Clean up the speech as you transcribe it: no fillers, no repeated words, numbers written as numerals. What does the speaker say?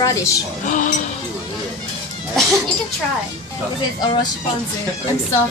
Radish. You can try. This is Oroshi Ponzu. I'm so